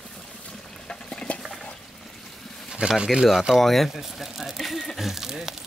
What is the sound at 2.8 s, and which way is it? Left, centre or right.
Speech, right.